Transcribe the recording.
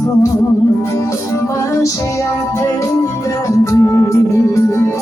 Mashiach ben David.